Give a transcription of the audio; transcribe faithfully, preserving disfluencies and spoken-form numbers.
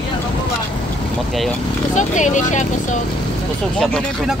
Kumot kayo. Kusog na ini siya, kusog. Kusog siya. Mao gyud.